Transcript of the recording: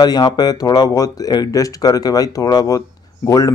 यहाँ पे थोड़ा बहुत एडजस्ट करके भाई थोड़ा बहुत गोल्ड।